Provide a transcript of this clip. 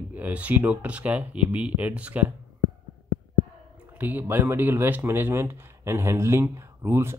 सी doctors का है, ये बी एड्स का है, ठीक है। Biomedical waste management and handling rules.